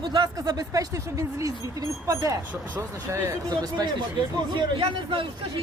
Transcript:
Будь ласка, забезпечте, щоб він зліз звідти, він впаде. Що означає забезпечити, що він зліз? Я не знаю, скажіть.